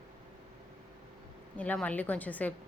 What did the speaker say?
ఇలా మళ్ళీ కొంచెం సేపు.